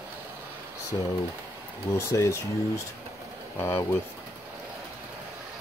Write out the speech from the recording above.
So we'll say it's used with.